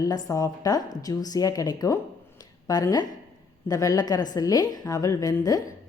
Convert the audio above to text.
நல்லா சாஃப்டாக ஜூஸியாக கிடைக்கும். பாருங்கள், இந்த வெள்ளைக்கரைசல்லே அவல் வெந்து.